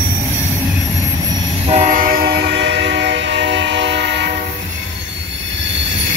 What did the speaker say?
(no speech)